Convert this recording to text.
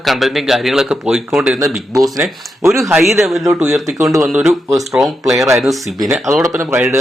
കണ്ടന്റും കാര്യങ്ങളൊക്കെ പോയിക്കൊണ്ടിരുന്ന ബിഗ് ബോസിനെ ഒരു ഹൈ ലെവലിലോട്ട് ഉയർത്തിക്കൊണ്ട് വന്ന ഒരു സ്ട്രോങ് പ്ലെയർ ആയിരുന്നു സിബിന്. അതോടൊപ്പം തന്നെ വൈൽഡ്